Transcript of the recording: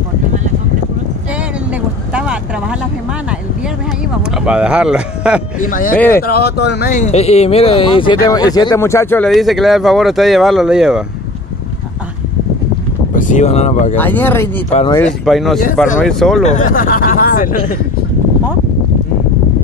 Él le gustaba trabajar la semana, el viernes ahí iba a Para dejarlo. Imagínate, yo trabajo todo el mes. Y mire, y si este muchacho le dice que le da el favor a usted llevarlo, le lleva. Pues sí, banana, para que. Ay, ni reinita. Para no ir solo.